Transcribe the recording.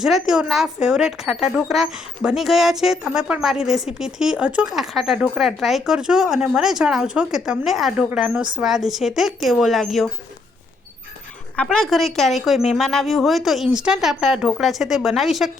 ગુજરાતીઓના favourite ખાટા ઢોકળા બની ગયા છે. તમે પણ મારી રેસીપીથી અચૂક આ ખાટા ઢોકળા ટ્રાય કરજો અને મને જણાવજો કે તમને આ ઢોકળાનો સ્વાદ છે તે કેવો લાગ્યો. આપણા ઘરે ક્યારેય કોઈ મહેમાન આવ્યું હોય તો ઇન્સ્ટન્ટ આપણે આ ઢોકળા છે તે બનાવી શકીએ.